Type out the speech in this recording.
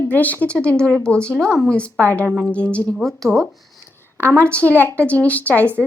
বেশ কিছুদিন ধরে বলছিল আম্মু স্পাইডারম্যান গেঞ্জি নিব। তো আমার ছেলে একটা জিনিস চাইছে।